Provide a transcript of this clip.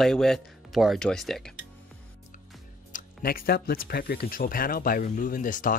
Play with for our joystick. Next up, let's prep your control panel by removing the stock.